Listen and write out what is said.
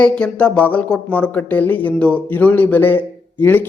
ಕ್ಕಿಂತ ಬಾಗಲಕೋಟೆ ಮಾರುಕಟ್ಟೆಯಲ್ಲಿ ಇಂದು ಈರುಳ್ಳಿ ಬೆಲೆ ಇಳಿಕೆ.